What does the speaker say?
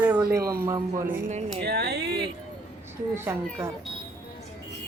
Bole Bam Bam Bole Shiv Shankar.